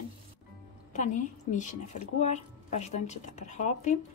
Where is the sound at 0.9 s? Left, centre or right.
Left.